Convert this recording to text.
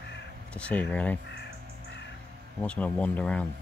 To see, really. I was going to wander around.